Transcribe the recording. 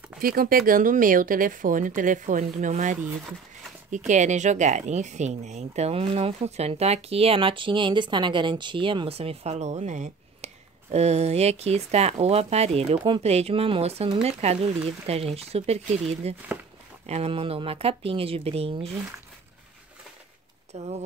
Ficam pegando o meu telefone, o telefone do meu marido, e querem jogar, enfim, né? Então, não funciona. Então, aqui a notinha ainda está na garantia, a moça me falou, né? E aqui está o aparelho. Eu comprei de uma moça no Mercado Livre, tá, gente? Super querida. Ela mandou uma capinha de brinde. Então, eu